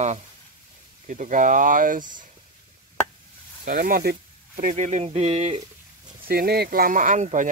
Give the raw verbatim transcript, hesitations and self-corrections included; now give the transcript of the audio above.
Gitu guys. Saya mau dipritilin di sini kelamaan banyak.